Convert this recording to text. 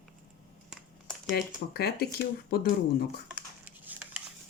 5 пакетиків в подарунок.